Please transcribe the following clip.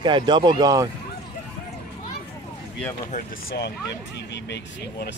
Got a double gong. Have you ever heard the song MTV Makes Me Want to